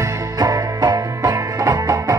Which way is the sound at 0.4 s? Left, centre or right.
Right.